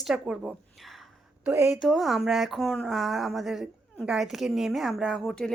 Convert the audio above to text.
চেষ্টা করব। তো এই তো আমরা এখন আমাদের গাড়ি থেকে নেমে আমরা হোটেলে।